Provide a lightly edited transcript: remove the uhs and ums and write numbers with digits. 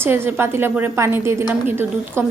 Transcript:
যে পাতিলা ভরে পানি দিয়ে দিলাম, কিন্তু দুধ কম।